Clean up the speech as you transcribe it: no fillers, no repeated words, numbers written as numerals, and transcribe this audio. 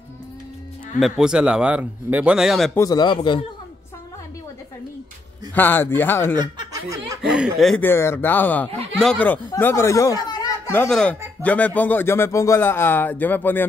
Me puse a lavar. Bueno, ella me puso a lavar porque... Son los en vivos de Fermín. Ah, diablo. Sí. Es de verdad, va. No, pero yo me ponía.